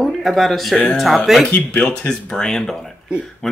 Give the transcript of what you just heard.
about a certain topic. Like he built his brand on it.